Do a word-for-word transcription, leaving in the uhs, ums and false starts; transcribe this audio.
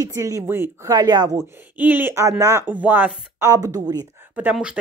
Ли вы халяву или она вас обдурит? Потому что